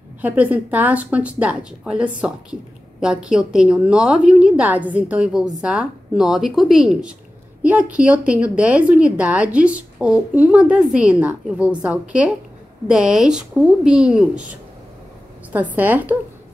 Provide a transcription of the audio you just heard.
Representar as quantidades. Olha só aqui. Aqui eu tenho 9 unidades, então eu vou usar 9 cubinhos. E aqui eu tenho 10 unidades ou uma dezena. Eu vou usar o quê? 10 cubinhos. Está certo?